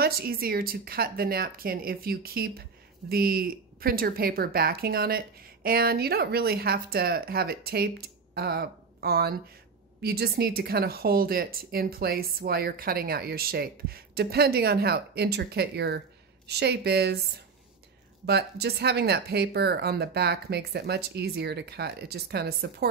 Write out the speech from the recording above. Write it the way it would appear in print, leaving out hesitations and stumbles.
Much easier to cut the napkin if you keep the printer paper backing on it, and you don't really have to have it taped on. You just need to kind of hold it in place while you're cutting out your shape, depending on how intricate your shape is. But just having that paper on the back makes it much easier to cut. It just kind of supports.